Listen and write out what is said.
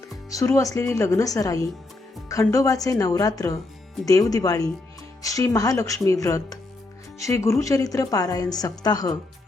सुरू असलेली लग्नसराई, खंडोबाचे नवरात्र, देवदिवाळी, श्री महालक्ष्मी व्रत, श्री गुरुचरित्र पारायण सप्ताह.